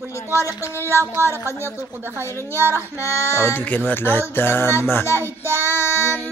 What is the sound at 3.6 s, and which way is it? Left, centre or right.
Speech, left.